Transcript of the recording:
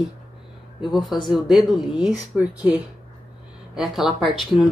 Eu vou fazer o dedo liz, porque é aquela parte que não